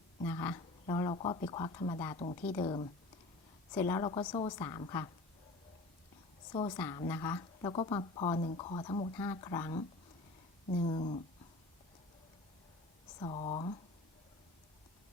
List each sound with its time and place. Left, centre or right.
0.2 s speech: centre
6.5 s speech: centre
13.1 s speech: centre